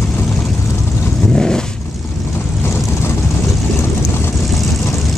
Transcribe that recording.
(no speech)